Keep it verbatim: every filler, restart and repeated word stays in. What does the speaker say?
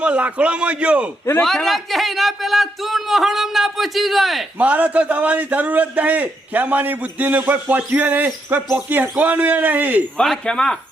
લાકડોમાં ગયો. વાર એટલે ખેમા રાખજે, એના પેલા તું મોહણમ ના પૂછી જાય. મારે તો દવાની જરૂર જ નહીં. ખેમાની બુદ્ધિને કોઈ પહોંચ્યું નહીં, કોઈ પોકી હકવાનું એ નહીં. પણ ખેમા.